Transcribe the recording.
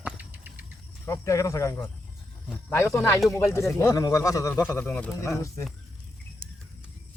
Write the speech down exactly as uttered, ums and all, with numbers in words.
সব টাকা তো গান কর। ভাই তো না আইলো মোবাইল দিলে। মোবাইল পাঁচ হাজার দশ হাজার টাকা লাগবে না।